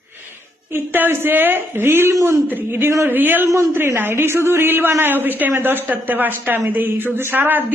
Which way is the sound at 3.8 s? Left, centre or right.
Right.